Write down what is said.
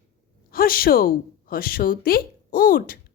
হর্ষৌ, হর্ষৌতে উট।